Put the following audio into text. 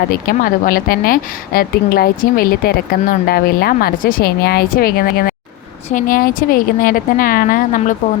സാധിക്കും. അതുപോലെ തന്നെ തിങ്കളാഴ്ചയും വലിയ തിരക്കൊന്നും ഉണ്ടാവില്ല. മറിച്ച് ശനിയാഴ്ച വൈകുന്നേരത്തിനാണ് നമ്മൾ പോകുന്നത്.